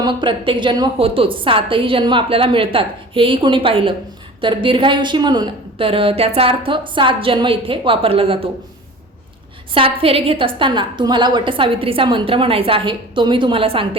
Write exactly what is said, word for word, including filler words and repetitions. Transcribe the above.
मग प्रत्येक जन्म होतोच, सातही जन्म आपल्याला मिळतात हेही कोणी पाहिलं तर दीर्घायुषी म्हणून तर त्याचा अर्थ सात जन्म इथे वापरला जातो. सात फेरे घेत असताना तुम्हाला वटसावित्रीचा मंत्र म्हणायचा आहे, तो मी तुम्हाला सांगते.